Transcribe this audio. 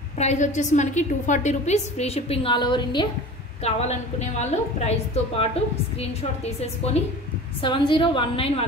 Price వచ్చేసి మనకి 240 rupees, free shipping all over India. కావాలనుకునే వాళ్ళు ప్రైస్తో పాటు స్క్రీన్ షాట్ తీసేసుకొని 7019.